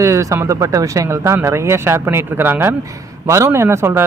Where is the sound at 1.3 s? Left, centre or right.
Right.